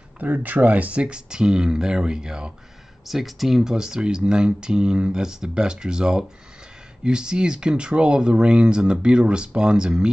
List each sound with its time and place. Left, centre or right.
0.2 s speech: right; by 2.5 s centre
3.1 s speech: centre